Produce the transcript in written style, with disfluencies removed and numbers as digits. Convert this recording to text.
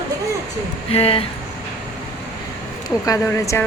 হ্যাঁ, পোকা ধরেছে। আর।